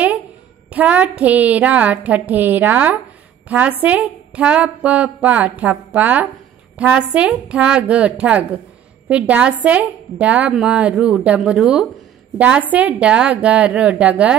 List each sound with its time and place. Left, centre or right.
0.7 s a woman's voice: centre